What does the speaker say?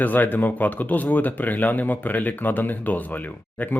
Зайдемо в вкладку "Дозволи" та переглянемо перелік наданих дозволів. Як ми